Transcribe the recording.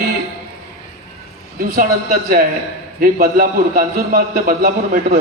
दिवसानंतर जे आहे हे बदलापूर कांजूरमार्ग ते बदलापूर मेट्रो.